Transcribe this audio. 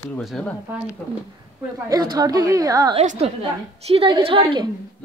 सुरु भइसक्यो ल। यस्तो छड्के कि यस्तो सिधा कि छड्के?